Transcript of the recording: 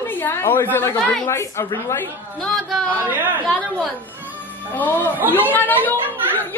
Oh, is it like a ring light? A ring light? No, the other one. Oh, yung ano, yung